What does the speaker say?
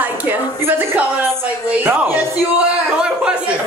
I can't. You about to comment on my weight? No. Yes, you were. No, I wasn't. Yes,